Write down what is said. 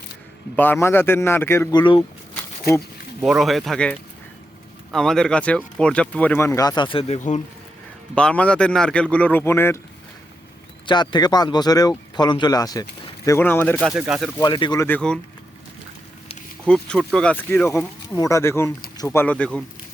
Burma জাতের নারকেলগুলো খুব বড় হয়ে থাকে। আমাদের কাছে পর্যাপ্ত পরিমাণ গাছ আছে। দেখুন, বার্মা জাতের নারকেলগুলো রোপণের 4 থেকে 5 বছরেও ফলন চলে আসে। দেখুন আমাদের কাছে গাছের কোয়ালিটিগুলো দেখুন, খুব ছোট্ট গাছ কী রকম মোটা দেখুন, ছোপালো দেখুন।